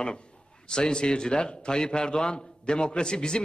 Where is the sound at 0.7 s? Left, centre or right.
Left.